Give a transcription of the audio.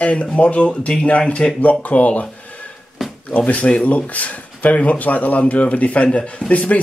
Model D90 Rockcrawler. Obviously it looks very much like the Land Rover Defender. This has been